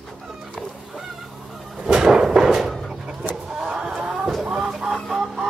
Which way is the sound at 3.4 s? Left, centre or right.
Centre.